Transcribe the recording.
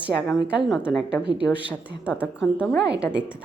আগামীকাল নতুন একটা ভিডিওর সাথে, ততক্ষণ তোমরা এটা দেখতে থাকো।